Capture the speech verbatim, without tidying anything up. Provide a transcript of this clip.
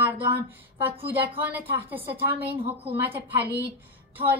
مردان و کودکان تحت ستم این حکومت پلید تا.